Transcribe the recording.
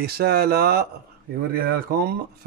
رسالة يوريها لكم.